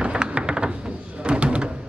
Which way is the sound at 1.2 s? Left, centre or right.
Right.